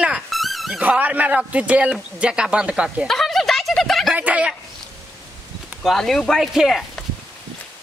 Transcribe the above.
ना कि घर में रख तू जेल जका बंद करके। तो हम सब जाय छी त तोरा बैठे कहलियो बैठे।